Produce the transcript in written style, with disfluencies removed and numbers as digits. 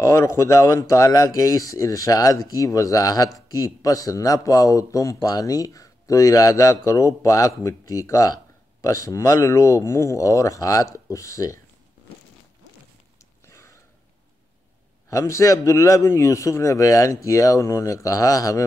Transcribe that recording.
और खुदावंद ताला के इस इरशाद की वजाहत की, पस न पाओ तुम पानी तो इरादा करो पाक मिट्टी का, पस मल लो मुँह और हाथ उससे। हमसे अब्दुल्ला बिन यूसुफ ने बयान किया, उन्होंने कहा, हमें।